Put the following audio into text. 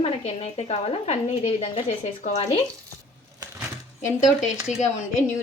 మనకి ఎన్నైతే కావాలో అన్నీ ఇదే విధంగా చేసేసుకోవాలి. ఎంతో టేస్టీగా ఉండే న్యూ.